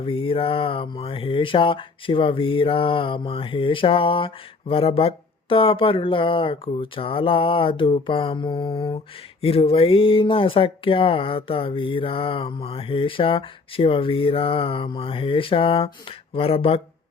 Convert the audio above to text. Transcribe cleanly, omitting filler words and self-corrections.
వీరా మహేష శివ వీరా మహేష వరభక్త పరులకు చాలా ధూపము. ఇరువైన సఖ్యాత వీరా మహేష శివ వీరా మహేష వరభక్త.